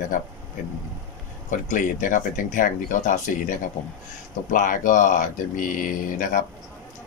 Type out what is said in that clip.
นะครับเป็น คอนกรีตนะครับเป็นแท่งๆที่เขาทาสีนะครับผมตรงปลายก็จะมีนะครับ